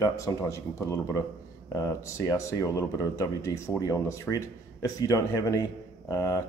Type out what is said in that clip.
Up. Sometimes you can put a little bit of CRC or a little bit of WD-40 on the thread. If you don't have any,